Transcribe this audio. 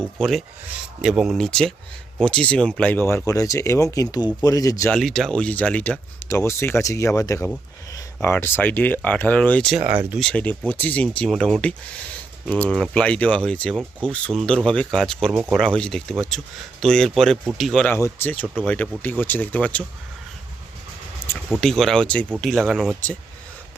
উপরে এবং নিচে 25 mm প্লাই ব্যবহার করা হয়েছে। এবং কিন্তু উপরে যে জালিটা, ওই যে জালিটা, তো অবশ্যই কাছে গিয়ে আবার দেখাবো। আর সাইডে 18 রয়েছে, আর দুই সাইডে 25 ইঞ্চি মোটামুটি প্লাই দেওয়া হয়েছে এবং খুব সুন্দরভাবে কাজকর্ম করা হয়েছে, দেখতে পাচ্ছ। তো এরপরে পুটি করা হচ্ছে, ছোট্ট ভাইটা পুটি করছে, দেখতে পাচ্ছ। পুটি করা হচ্ছে, এই পুটি লাগানো হচ্ছে।